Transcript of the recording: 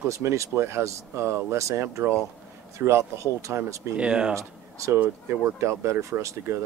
Minisplit has less amp draw throughout the whole time it's being used. So it worked out better for us to go